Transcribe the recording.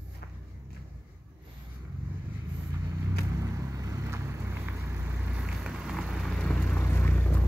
(no speech)